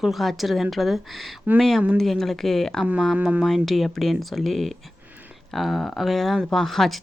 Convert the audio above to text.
கூழ் காய்ச்சுறதுன்றது உண்மையாக முந்தி எங்களுக்கு அம்மா அம்மம்மா ஆண்டி அப்படின்னு சொல்லி அவையெல்லாம் காய்ச்சி.